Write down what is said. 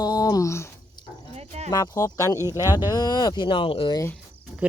ม มาพบกันอีกแล้วเด้อพี่น้องเอ๋ย คือ